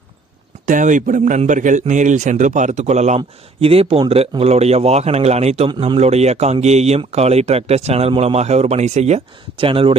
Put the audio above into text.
தேவைப்படும் நண்பர்கள் நேரில் சென்று பார்த்து கொள்ளலாம். இதே போன்று உங்களுடைய வாகனங்கள் அனைத்தும் நம்மளுடைய காங்கேயம் காலை டிராக்டர்ஸ் சேனல் மூலமாக விற்பனை செய்ய சேனலுடைய